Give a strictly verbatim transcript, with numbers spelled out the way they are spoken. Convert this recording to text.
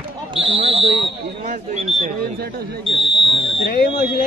یہِ چھُ منٛز دوٚیِم، یہِ چھُ منٛز دوٚیِم سیٹ۔ ترٛیٚیِم حظ چھُ۔